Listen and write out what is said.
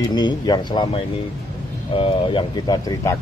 Ini yang selama ini yang kita ceritakan.